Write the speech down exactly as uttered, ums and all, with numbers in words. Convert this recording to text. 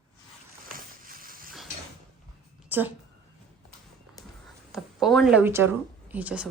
चल, तर पवनला विचारू हिच्यासोबत.